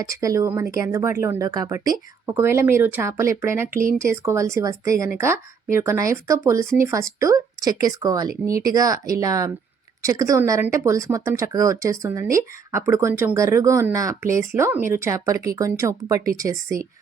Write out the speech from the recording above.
పచ్చికలు మనకి అందుబాటులో ఉండవు కాబట్టి ఒకవేళ మీరు చేపలు ఎప్పుడైనా క్లీన్ చేసుకోవాల్సి వస్తే కనుక మీరు ఒక నైఫ్తో పొలుసుని ఫస్ట్ చెక్కేసుకోవాలి. నీట్గా ఇలా చెక్కుతూ ఉన్నారంటే పులుసు మొత్తం చక్కగా వచ్చేస్తుందండి. అప్పుడు కొంచెం గర్రుగా ఉన్న ప్లేస్లో మీరు చేపలకి కొంచెం ఉప్పు పట్టించేసి.